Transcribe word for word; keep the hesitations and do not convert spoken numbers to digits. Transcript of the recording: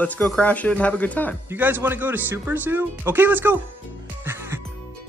Let's go crash it and have a good time. You guys wanna go to Super Zoo? Okay, let's go.